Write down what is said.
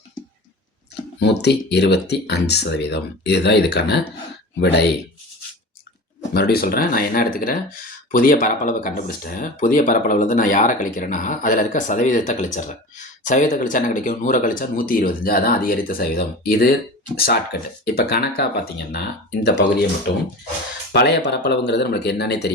125%. இதுதான் இதுக்கான விடை. மறுபடியும் சொல்கிறேன், நான் என்ன எடுத்துக்கிறேன்? புதிய பரப்பளவு கண்டுபிடிச்சிட்டேன். புதிய பரப்பளவுலேருந்து நான் யாரை கழிக்கிறேன்னா அதில் இருக்க சதவீதத்தை கழிச்சிட்றேன். சதவீதத்தை கழிச்சா என்ன கிடைக்கும்? 100 கழிச்சா 125. அதான் அதிகரித்த சதவீதம். இது ஷார்ட்கட். இப்போ கணக்காக பார்த்தீங்கன்னா இந்த பகுதியை மட்டும் பழைய பரப்பளவுங்கிறது நம்மளுக்கு என்னன்னே தெரியும்.